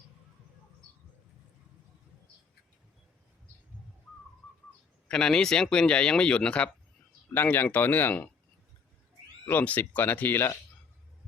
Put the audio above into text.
ขณะนี้เสียงปืนใหญ่ยังไม่หยุดนะครับ ดังอย่างต่อเนื่อง ร่วม10กว่านาทีแล้ว